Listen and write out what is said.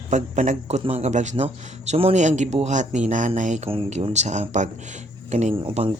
Pagpanagkot, mga ka-vlogs, no. So mo ni ang gibuhat ni nanay kung giunsa ang pag kaning ubang.